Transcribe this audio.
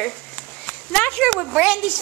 Not here with Brandy's.